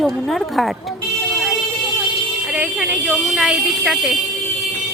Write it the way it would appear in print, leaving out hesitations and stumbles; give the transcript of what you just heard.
যমুনার ঘাট। আর এখানে যমুনা এদিকটাতে।